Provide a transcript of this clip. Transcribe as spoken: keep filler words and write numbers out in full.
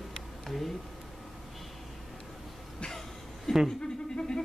Three.